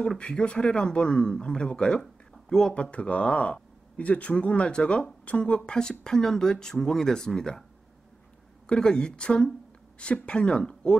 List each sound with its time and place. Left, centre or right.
0.2 s speech: left
2.7 s speech: left
8.6 s speech: centre